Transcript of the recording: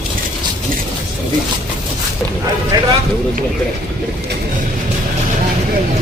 ఎవరు వచ్చినా ఇక్కడ.